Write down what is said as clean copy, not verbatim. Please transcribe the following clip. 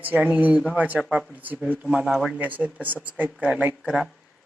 आणि गव्हाच्या पापडीची भेळ तुम्हाला आवडली असेल तर सबस्क्राईब करा, लाईक करा.